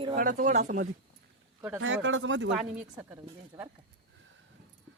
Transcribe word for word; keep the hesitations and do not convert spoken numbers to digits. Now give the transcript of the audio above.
कडाच वड असं मध्ये. कडच. कडच मध्ये वड. पाणी मिक्स करून घ्यायचं बरं का.